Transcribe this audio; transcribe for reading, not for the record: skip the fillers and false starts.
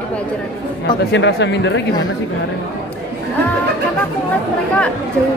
Pelajaran. Ngatasin rasa mindernya gimana sih kemarin? Karena aku ngeliat mereka jauh.